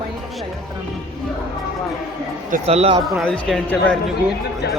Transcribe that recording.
तर चला, आपण आधी स्टँडच्या बाहेर निघू.